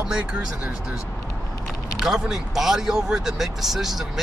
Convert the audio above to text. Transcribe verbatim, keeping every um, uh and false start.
Makers and there's there's governing body over it that make decisions that we make.